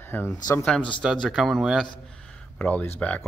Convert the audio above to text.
And sometimes the studs are coming with, but all these back